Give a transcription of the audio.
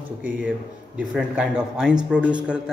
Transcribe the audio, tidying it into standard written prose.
क्योंकि ये different kind of ions produce करता है।